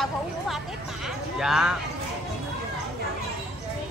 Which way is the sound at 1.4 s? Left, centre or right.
Centre.